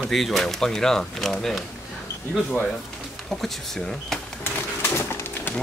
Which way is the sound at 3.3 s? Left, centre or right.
Centre.